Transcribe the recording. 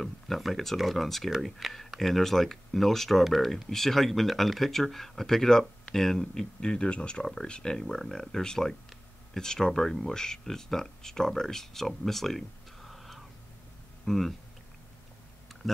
To not make it so doggone scary. And there's like no strawberry. You see how you, on the picture, I pick it up and there's no strawberries anywhere in that. There's like, it's strawberry mush. It's not strawberries, so misleading.